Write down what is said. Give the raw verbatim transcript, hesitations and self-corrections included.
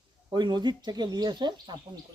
ওই নদীর থেকে নিয়ে এসে স্থাপন করে।